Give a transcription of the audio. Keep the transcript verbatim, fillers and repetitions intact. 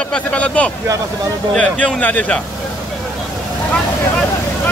Passer par l'autre bord. Oui, passer par l'autre bord. Yeah, il y a déjà.